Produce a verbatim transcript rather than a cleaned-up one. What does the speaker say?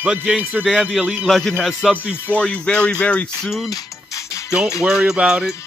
But Gangster Dan, the Elite Legend, has something for you very, very soon. Don't worry about it.